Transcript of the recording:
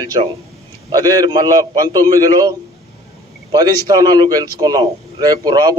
గెలిచాం. అదే మళ్ళా 19లో 10 స్థానాలు గెలుచుకున్నాం. రేపు రాబో.